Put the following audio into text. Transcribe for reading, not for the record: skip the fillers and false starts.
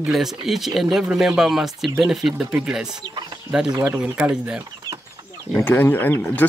Piglets. Each and every member must benefit the piglets. That is what we encourage them. Yeah. Okay, and just